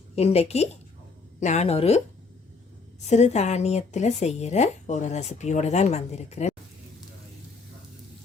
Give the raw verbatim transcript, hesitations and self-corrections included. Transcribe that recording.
இன்றைக்கு நான் ஒரு சிறுதானியத்தில் செய்கிற ஒரு ரெசிபியோடு தான் வந்திருக்கிறேன்.